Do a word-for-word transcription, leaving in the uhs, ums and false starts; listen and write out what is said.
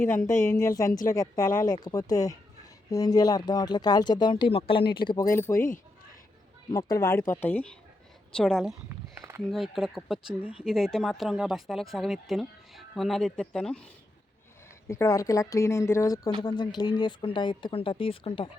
ఇదంతా ఏం చేయాలి, సంచిలోకి ఎత్తాలా లేకపోతే ఏం చేయాలో అర్థం అవ్వట్లేదు. కాల్చేద్దామంటే ఈ మొక్కలన్నింటికి పొగలిపోయి మొక్కలు వాడిపోతాయి. చూడాలి. ఇంకా ఇక్కడ కుప్పొచ్చింది. ఇదైతే మాత్రం ఇంకా బస్తాలకు సగం ఎత్తాను, ఉన్నది ఎత్తెత్తాను. ఇక్కడ వరకు ఇలా క్లీన్ అయింది. రోజు కొంచెం కొంచెం క్లీన్ చేసుకుంటా, ఎత్తుకుంటా, తీసుకుంటా.